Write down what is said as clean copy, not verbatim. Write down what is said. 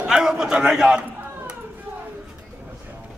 I will put the ring on.